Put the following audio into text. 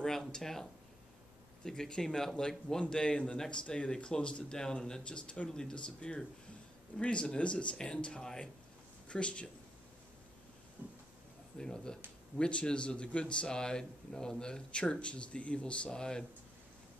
Around town. I think it came out like one day, and the next day they closed it down, and it just totally disappeared. The reason is it's anti-Christian. The witches are the good side, and the church is the evil side.